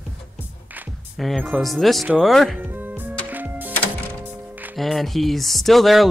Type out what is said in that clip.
And we're going to close this door. And he's still there a